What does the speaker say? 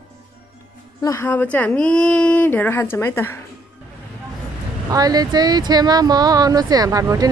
ल अब चाहिँ हामी ढेँडो खान्छौँ है त। अहिले चाहिँ छेमा म अनु चाहिँ यहाँ भाटभटेनी।